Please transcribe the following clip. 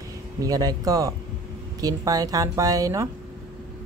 มีอะไรก็ กินไปทานไปเนาะ